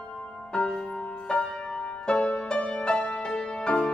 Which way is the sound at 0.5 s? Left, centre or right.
Centre.